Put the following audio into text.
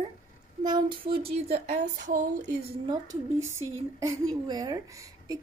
Mount Fuji, the asshole, is not to be seen anywhere.